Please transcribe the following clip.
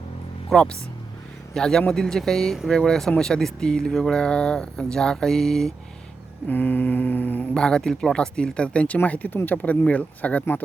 Crops याच्यामधील जे काही वेगवेगळ्या समस्या दिसतील, वेगवेगळ्या ज्या काही भागातील प्लॉट असतील तर त्यांची माहिती तुमच्यापर्यंत मिळेल. सगळ्यात महत्त्वाचं.